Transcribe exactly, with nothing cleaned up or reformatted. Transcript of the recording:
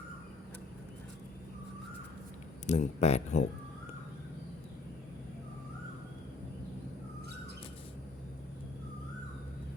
หนึ่งแปดหก